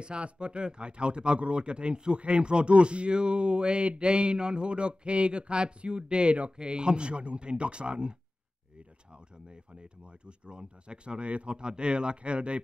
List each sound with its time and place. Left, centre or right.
0.0 s speech: right
11.5 s speech: right